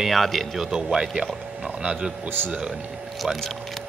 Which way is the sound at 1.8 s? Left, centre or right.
Right.